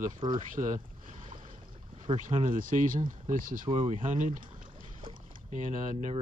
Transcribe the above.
The first hunt of the season. This is where we hunted, and I'd never